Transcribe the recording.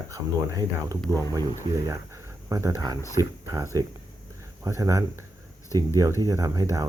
คำนวณให้ดาวทุกดวงมาอยู่ที่ระยะมาตรฐาน 10 พาร์เซก เพราะฉะนั้น สิ่งเดียวที่จะทำให้ดาว